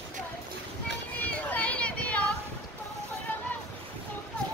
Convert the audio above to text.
Söyledi ya.